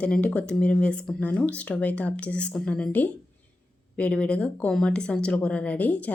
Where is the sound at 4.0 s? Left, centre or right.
Centre.